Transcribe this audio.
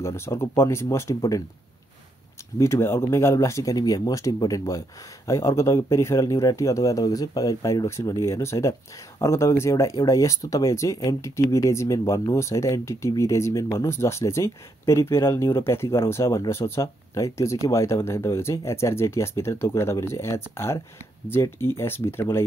गर्नुहोस्। अर्को पर्निस most important B2 भयो। अर्को megaloblastic anaemia most important भयो है। अर्को तपाईँको पेरिफेरल न्युराटी अथवा तपाईँको चाहिँ पाइरिडोक्सिन भनेको हेर्नुहोस् है त। अर्को तपाईँको चाहिँ एउटा यस्तो तपाईँ चाहिँ एन्टिटिबी रेजिमेन्ट भन्नुहोस् है त, एन्टिटिबी रेजिमेन्ट भन्नुहोस् जसले चाहिँ पेरिफेरल न्युरोप्याथी गराउँछ भनेर सोध्छ है। त्यो चाहिँ के भयो त भन्दाखेरि तपाईँको चाहिँ एचआरजेटिएसभित्र त्यो कुरा तपाईँले चाहिँ एचआरजेटिएसभित्र मलाई।